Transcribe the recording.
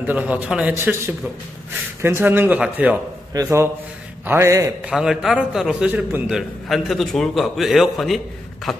만들어서 1000에 70으로 괜찮은 것 같아요. 그래서 아예 방을 따로따로 쓰실 분들한테도 좋을 것 같고요. 에어컨이 각